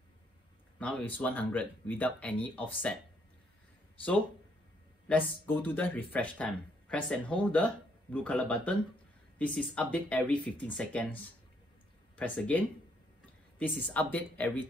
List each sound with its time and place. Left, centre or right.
0.7 s speech: centre
5.0 s speech: centre
12.2 s speech: centre